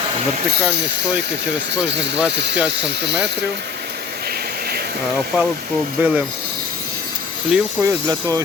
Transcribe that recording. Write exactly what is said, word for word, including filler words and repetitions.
Вертикальні стойки через кожних двадцять п'ять сантиметрів. Опалубку оббили плівкою для того,